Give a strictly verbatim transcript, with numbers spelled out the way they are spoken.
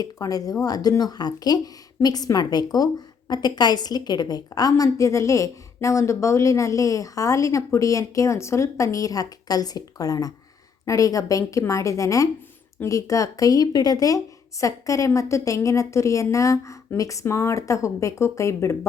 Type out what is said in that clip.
ಇಟ್ಕೊಂಡಿದ್ದೀವೋ ಅದನ್ನು ಹಾಕಿ ಮಿಕ್ಸ್ ಮಾಡಬೇಕು ಮತ್ತು ಕಾಯಿಸ್ಲಿಕ್ಕೆ ಇಡಬೇಕು. ಆ ಮಧ್ಯದಲ್ಲಿ ನಾವೊಂದು ಬೌಲಿನಲ್ಲಿ ಹಾಲಿನ ಪುಡಿಯಕ್ಕೆ ಒಂದು ಸ್ವಲ್ಪ ನೀರು ಹಾಕಿ ಕಲಸಿಟ್ಕೊಳ್ಳೋಣ. ನೋಡಿ, ಈಗ ಬೆಂಕಿ ಮಾಡಿದ್ದೇನೆ. ಈಗ ಕೈ ಬಿಡದೆ ಸಕ್ಕರೆ ಮತ್ತು ತೆಂಗಿನ ತುರಿಯನ್ನು ಮಿಕ್ಸ್ ಮಾಡ್ತಾ ಹೋಗಬೇಕು, ಕೈ ಬಿಡಬಾರ್ದು.